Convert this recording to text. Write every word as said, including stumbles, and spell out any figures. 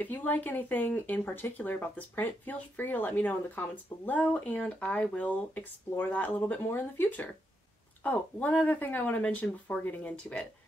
If you like anything in particular about this print, feel free to let me know in the comments below and I will explore that a little bit more in the future. Oh, one other thing I want to mention before getting into it.